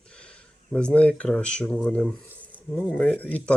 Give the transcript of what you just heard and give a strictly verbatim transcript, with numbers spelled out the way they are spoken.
Без неї краще буде. Ну, ми і так.